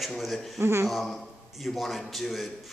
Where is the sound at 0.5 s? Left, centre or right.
Right.